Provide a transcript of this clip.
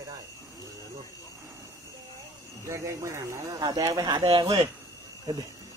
แดงไปหาไหน แดงไปหาแดงเว้ย